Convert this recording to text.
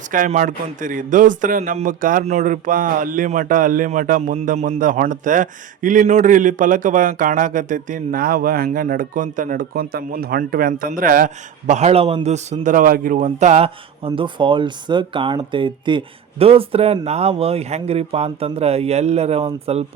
Subscribe ಮಾಡ್ಕೊಂತೀರಿ. ದೋಸ್ತ್ರ, ನಮ್ಮ car ನೋಡ್ರಿಪ್ಪ, ಅಲ್ಲಿ ಮಠ ಅಲ್ಲಿ ಮಠ ಮುಂದೆ ಮುಂದೆ ಹೊಣತೆ. ಇಲ್ಲಿ ನೋಡ್ರಿ, ಇಲ್ಲಿ ಫಲಕ ಕಾಣಕತ್ತೈತಿ. ನಾವು ಹಂಗ ನಡ್ಕೊಂತ ನಡ್ಕೊಂತ ಮುಂದೆ ಹೊಂಟ್ವಿ ಅಂತಂದ್ರೆ ಬಹಳ ಒಂದು ಸುಂದರವಾಗಿರುವಂಥ ಒಂದು ಫಾಲ್ಸ್ ಕಾಣ್ತೈತಿ. ದೋಸ್ತ್ರ, ನಾವು ಹೆಂಗ್ರಿಪ್ಪ ಅಂತಂದ್ರೆ ಎಲ್ಲರ ಒಂದು ಸ್ವಲ್ಪ.